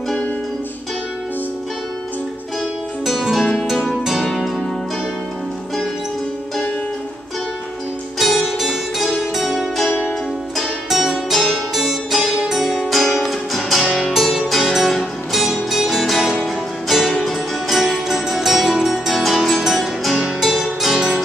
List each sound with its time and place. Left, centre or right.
3.1 s music: centre
8.2 s music: centre
9.4 s zither: centre
11.7 s music: centre
12.1 s music: centre